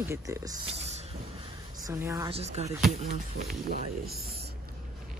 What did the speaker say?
Get this. So now I just gotta get one for Elias.